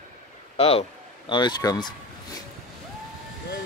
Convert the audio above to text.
Oh, here she comes.